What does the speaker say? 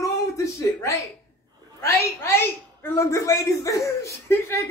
On with this shit, right? Right? And look, this lady's she shaking.